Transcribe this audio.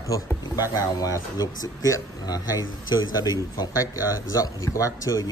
Thôi, những bác nào mà sử dụng sự kiện hay chơi gia đình phòng khách rộng thì các bác chơi.